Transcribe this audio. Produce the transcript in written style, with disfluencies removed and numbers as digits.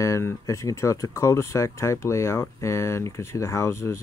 And as you can tell, it's a cul-de-sac type layout, and you can see the houses.